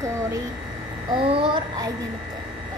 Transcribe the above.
Sorry, or I gonna.